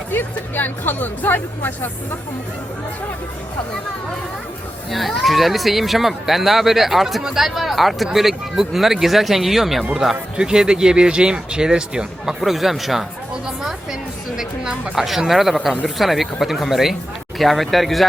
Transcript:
Bir tık yani kalın. Güzel bir kumaş aslında. Pamuklu bir kumaş ama bir tık kalın. Yani. 250 ise iyiymiş ama ben daha böyle artık Model var aslında. Artık böyle bunları gezerken giyiyorum ya burada. Türkiye'de giyebileceğim şeyler istiyorum. Bak bura güzelmiş ha. O zaman senin üstündekinden bakalım. Ha, şunlara da bakalım. Dursana bir kapatayım kamerayı. Kıyafetler güzel.